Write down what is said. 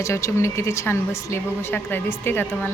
त्याच्यावर चिमणी किती छान बसली बघू शकता, दिसते का तुम्हाला?